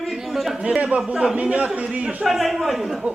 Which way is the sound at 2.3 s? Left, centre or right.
Centre.